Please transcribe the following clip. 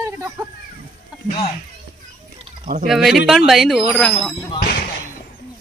இவன் வெடிப்பான்னு பயந்து ஓடுறாங்களாம்.